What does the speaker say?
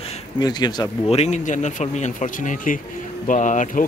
Museums are boring in general for me, unfortunately, but